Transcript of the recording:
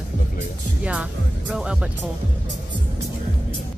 Lovely. Yeah, Royal Albert Hall.